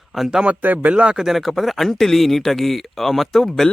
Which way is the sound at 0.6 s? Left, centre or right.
Right.